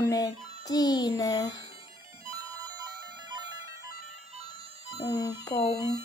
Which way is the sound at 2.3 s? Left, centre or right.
Centre.